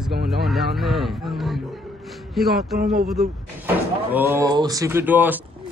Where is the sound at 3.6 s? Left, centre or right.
Centre.